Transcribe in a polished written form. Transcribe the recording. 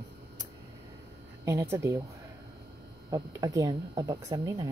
And it's a deal. Again, $1.79.